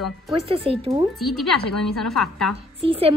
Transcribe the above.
Questa sei tu? Sì, ti piace come mi sono fatta? Sì, sei